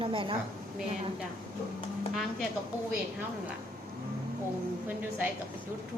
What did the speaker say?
นาะแม่เนาะ แม่นจ้ะ ทางเที่ยกับปู่เวทเฮานั่นล่ะ องค์เพิ่นอยู่ไสก็ไปจุดธ